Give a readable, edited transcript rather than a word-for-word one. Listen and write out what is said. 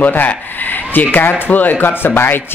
ថាជាការធ្វើឲ្យគាត់សប្បាយ។